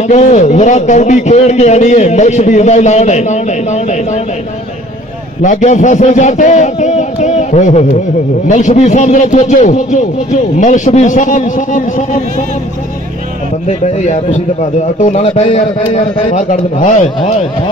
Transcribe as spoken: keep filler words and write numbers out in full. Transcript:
जरा कौडी खेड़ के आनी है, मलिक शबीर का ऐलान है। लग गया फैसल जट्ट। होए होए मलिक शबीर साहब जरा तवज्जो, मलिक शबीर साहब। बंदे बह यार, तुसी तो पा दो ढोला ने बह यार, बाहर कढ दे। हाय।